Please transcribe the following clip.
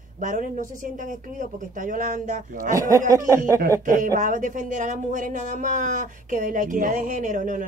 Varones no se sientan excluidos porque está Yolanda Arroyo aquí, que va a defender a las mujeres nada más, que ve la equidad de género. No, no.